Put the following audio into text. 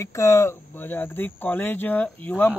एक म्हणजे अगदी कॉलेज युवा.